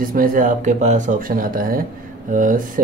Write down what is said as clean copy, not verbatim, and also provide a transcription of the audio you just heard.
जिसमें से आपके पास ऑप्शन आता है।